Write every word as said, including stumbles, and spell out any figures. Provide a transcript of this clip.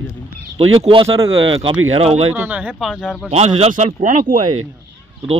तो ये कुआं सर काफ़ी गहरा होगा, ये तो है पाँच हजार पाँच हजार साल पुराना कुआं है। तो।